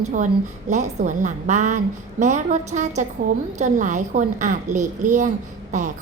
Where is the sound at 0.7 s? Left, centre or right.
Right.